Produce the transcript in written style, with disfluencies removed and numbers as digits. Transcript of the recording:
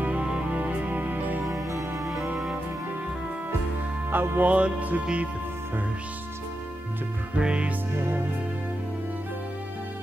I want to be the first to praise Him.